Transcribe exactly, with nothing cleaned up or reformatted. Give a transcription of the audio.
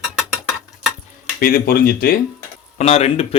இப்போ இது பொரிஞ்சிட்டு இப்போ நான் ரெண்டு.